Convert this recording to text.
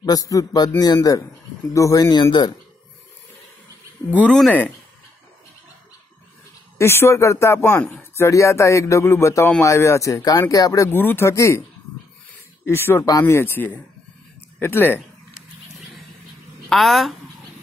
પ્રસ્તુત પદની અંદર, દોહઈની અંદર ગુરુને ઈશ્વર કરતા પણ ચડિયાતા એક ડગલું બતાવવામાં આવ્યા છે, કારણ કે આપણે ગુરુ થકી ઈશ્વર પામીએ છીએ. એટલે આ.